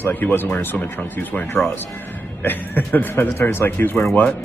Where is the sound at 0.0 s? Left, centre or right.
Left.